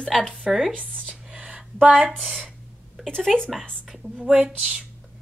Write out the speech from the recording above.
At first, but it's a face mask, which